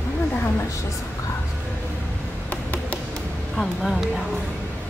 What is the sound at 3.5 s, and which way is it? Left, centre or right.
Vehicle, centre.